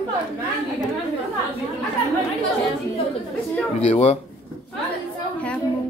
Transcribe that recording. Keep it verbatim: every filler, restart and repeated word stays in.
You did what? Half moon.